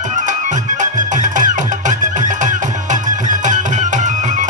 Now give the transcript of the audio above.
(no speech)